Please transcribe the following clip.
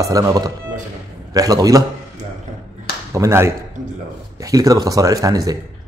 السلامة يا بطل. الله يسلمك. رحله طويلة. نعم. طمنا عليك. الحمد لله والله. احكي لي كده باختصار، عرفت عني إزاي؟